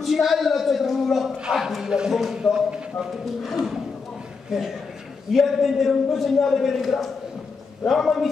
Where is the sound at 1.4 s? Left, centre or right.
Centre.